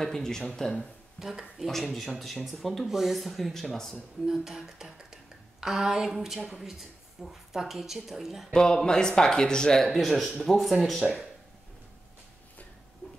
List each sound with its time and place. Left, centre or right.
0.0 s speech: centre
1.2 s speech: left
1.6 s speech: centre
4.3 s speech: centre
8.5 s speech: centre
9.8 s speech: centre